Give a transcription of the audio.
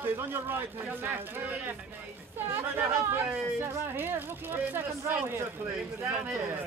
Please, on your right hand side. Straight ahead, please. Right here, looking up second row here. Please, down here.